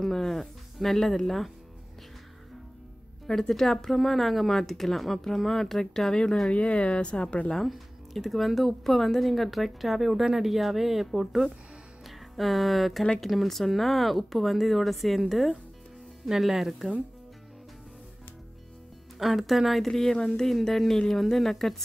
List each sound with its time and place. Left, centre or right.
0.1 s speech: centre
0.4 s music: centre
0.9 s speech: centre
3.3 s speech: centre
6.5 s speech: left
7.6 s speech: centre
19.1 s speech: centre
19.9 s speech: centre